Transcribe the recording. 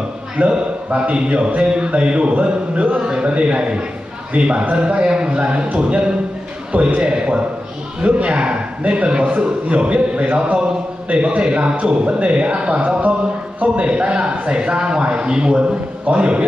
Lớp và tìm hiểu thêm đầy đủ hơn nữa về vấn đề này. Vì bản thân các em là những chủ nhân tuổi trẻ của nước nhà nên cần có sự hiểu biết về giao thông để có thể làm chủ vấn đề an toàn giao thông, không để tai nạn xảy ra ngoài ý muốn. Có hiểu biết.